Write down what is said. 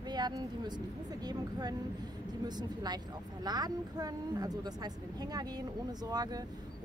Werden, die müssen die Hufe geben können, die müssen vielleicht auch verladen können, also das heißt in den Hänger gehen ohne Sorge.